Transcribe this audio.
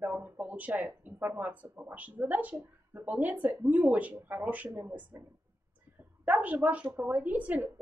Он не получает информацию по вашей задаче, заполняется не очень хорошими мыслями. Также ваш руководитель,